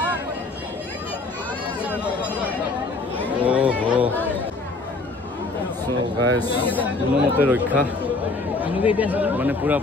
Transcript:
অ' চ' গাইজ, কোনোমতে ৰক্ষা, মানে পুৰা।